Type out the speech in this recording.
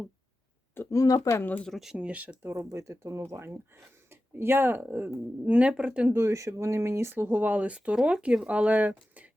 Ну, напевно, зручніше то робити тонування. Я не претендую, щоб вони мені слугували 100 років, але